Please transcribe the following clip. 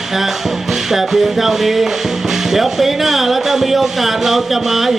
นะแต่เพียงเท่านี้ เดี๋ยวปีหน้าเราจะมีโอกาสเราจะมาอีก